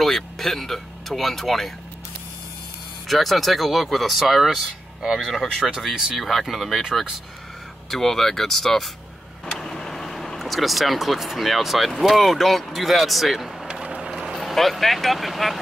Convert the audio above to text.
Really pinned to 120. Jack's gonna take a look with Osiris. He's gonna hook straight to the ECU, hack into the matrix, do all that good stuff. Let's get a sound click from the outside. Whoa, don't do that, Satan. What? Back up and pop.